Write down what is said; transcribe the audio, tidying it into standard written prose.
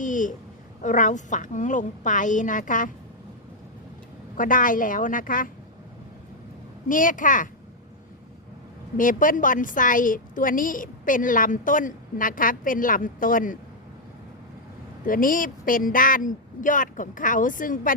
เราฝังลงไปนะคะ ก็ได้แล้วนะคะ เนี่ยค่ะ เมเปิลบอนไซตัวนี้เป็นลำต้นนะคะ เป็นลำต้น ตัวนี้เป็นด้านยอดของเขาซึ่งป้า